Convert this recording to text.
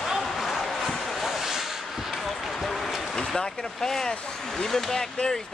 He's not going to pass. Even back there, he's